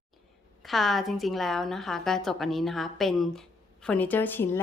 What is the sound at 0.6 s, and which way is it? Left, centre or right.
A woman's voice, centre.